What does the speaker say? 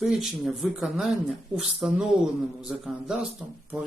Забезпечення виконання у встановленому законодавством.